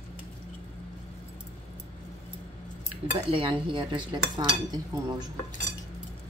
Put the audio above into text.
البقلة يعني هي الرجلة، بس ما عندي، مو موجود.